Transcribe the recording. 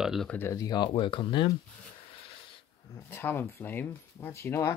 Look at the artwork on them. Talonflame. Actually, you know,